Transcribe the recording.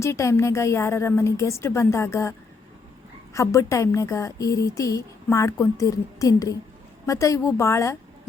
ಟೈಮ್ನಾಗ ಯಾರಾರ ಮನೆಗೆ ಗೆಸ್ಟ್ ಬಂದಾಗ, ಹಬ್ಬದ ಟೈಮ್ನಾಗ ಈ ರೀತಿ ಮಾಡ್ಕೊಂತಿರ್ ತಿನ್ರಿ. ಮತ್ತು ಇವು ಭಾಳ.